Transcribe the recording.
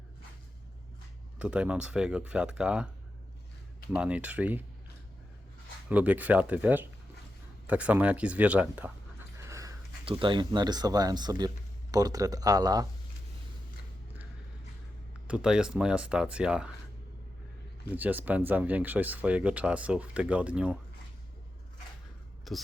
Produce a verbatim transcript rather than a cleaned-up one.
Tutaj mam swojego kwiatka. Money Tree. Lubię kwiaty, wiesz? Tak samo jak i zwierzęta. Tutaj narysowałem sobie portret Ala. Tutaj jest moja stacja, gdzie spędzam większość swojego czasu w tygodniu. Tu.